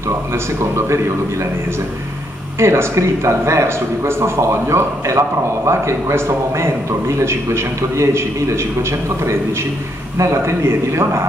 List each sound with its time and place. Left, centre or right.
0.3 s a man's voice: right
2.6 s a man's voice: right
10.1 s a man's voice: right